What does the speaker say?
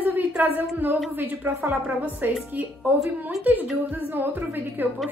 Resolvi trazer um novo vídeo para falar para vocês que houve muitas dúvidas no outro vídeo que eu postei.